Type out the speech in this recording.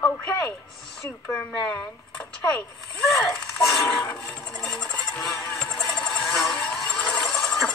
Okay, Superman, take this!